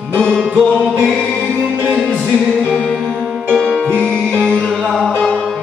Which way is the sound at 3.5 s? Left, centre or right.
Centre.